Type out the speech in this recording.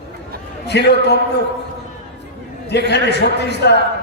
ছিল তমলুক, যেখানে সতীশদা।